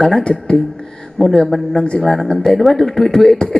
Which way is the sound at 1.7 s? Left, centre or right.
Left.